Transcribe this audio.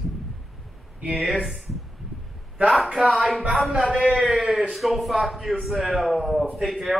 Is Dhaka in Bangladesh. Go fuck yourself. Take care.